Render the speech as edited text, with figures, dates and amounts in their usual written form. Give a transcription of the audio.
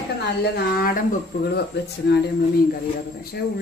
നല്ല നാടൻ വെപ്പുകൾ വെച്ചങ്ങാണ്ട് നമ്മൾ മീൻ കറിയിലൊക്കെ. പക്ഷെ.